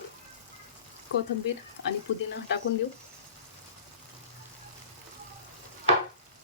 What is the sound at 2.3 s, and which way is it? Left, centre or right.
Speech, left.